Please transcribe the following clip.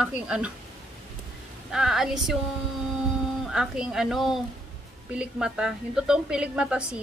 Aking ano, naaalis yung aking ano, pilik mata. Yung totoong pilik mata, sis.